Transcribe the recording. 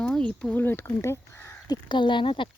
ఈ పువ్వులు పెట్టుకుంటే తిక్కల్దానా.